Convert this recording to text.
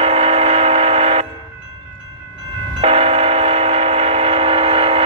(no speech)